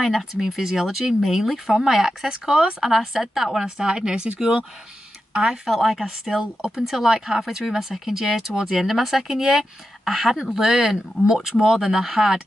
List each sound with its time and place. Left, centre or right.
0.0 s speech: centre
3.6 s speech: centre